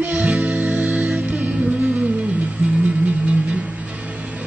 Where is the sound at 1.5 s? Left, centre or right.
Right.